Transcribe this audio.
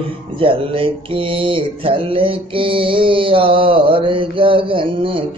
जल के थल के और गगन।